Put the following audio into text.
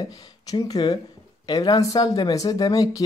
Çünkü evrensel demesi demek ki